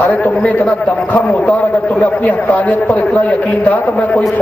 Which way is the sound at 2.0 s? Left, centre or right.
Left.